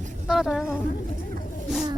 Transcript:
떨어져요.